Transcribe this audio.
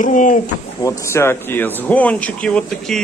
Труб, вот всякие сгончики вот такие.